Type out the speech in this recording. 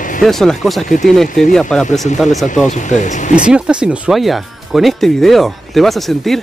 Esas son las cosas que tiene este día para presentarles a todos ustedes. Y si no estás en Ushuaia, con este video te vas a sentir